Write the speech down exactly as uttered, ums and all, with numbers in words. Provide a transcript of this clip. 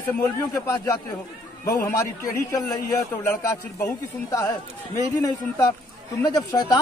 मौलवियों के पास जाते हो, बहू हमारी टेढ़ी चल रही है तो लड़का सिर्फ बहू की सुनता है, मेरी नहीं सुनता। तुमने जब शैतान।